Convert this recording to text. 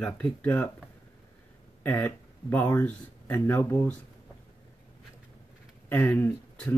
I picked up at Barnes and Nobles. And